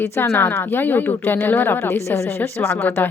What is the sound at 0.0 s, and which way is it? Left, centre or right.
A woman's voice, left.